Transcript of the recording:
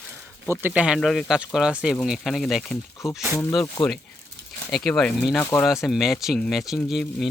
প্রত্যেকটা হ্যান্ডওয়ার্কের কাজ করা আছে এবং এখানে দেখেন খুব সুন্দর করে একেবারে মিনা করা আছে, ম্যাচিং ম্যাচিং যে।